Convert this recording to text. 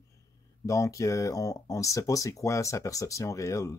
Donc, on ne sait pas c'est quoi sa perception réelle.